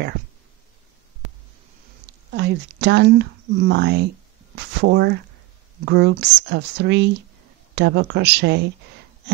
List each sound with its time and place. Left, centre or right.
2.0 s speech: right